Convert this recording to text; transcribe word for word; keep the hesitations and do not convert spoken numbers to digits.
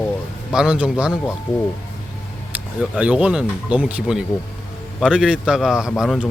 만 원 정도 하는 것 같고, 요, 아, 요거는 너무 기본이고 마르게리타가 한 만 원 정도.